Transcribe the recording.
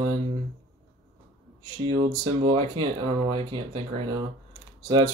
Shield symbol. I don't know why I can't think right now. So that's